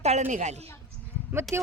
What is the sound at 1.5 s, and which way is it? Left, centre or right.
Speech, right.